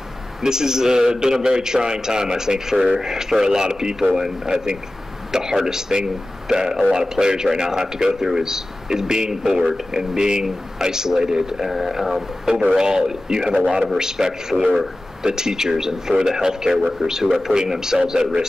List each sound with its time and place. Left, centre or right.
0.4 s a man's voice: centre
11.6 s a man's voice: centre